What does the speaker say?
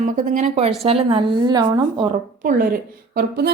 നമുക്കിതിങ്ങനെ കുഴച്ചാൽ നല്ലോണം ഉറപ്പ്.